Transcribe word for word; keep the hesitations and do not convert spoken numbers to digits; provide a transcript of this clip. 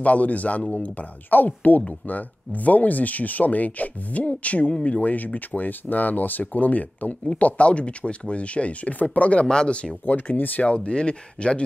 Valorizar no longo prazo. Ao todo, né, vão existir somente vinte e um milhões de bitcoins na nossa economia. Então, o total de bitcoins que vão existir é isso. Ele foi programado assim, o código inicial dele já